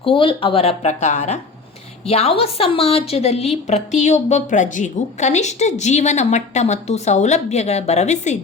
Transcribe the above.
ಕೋಲ್ ಅವರ ಪ್ರಕಾರ, ಯಾವ ಸಮಾಜದಲ್ಲಿ ಪ್ರತಿಯೊಬ್ಬ ಪ್ರಜೆಗೂ ಕನಿಷ್ಠ ಜೀವನ ಮಟ್ಟ ಮತ್ತು ಸೌಲಭ್ಯಗಳ ಭರವಸೆ.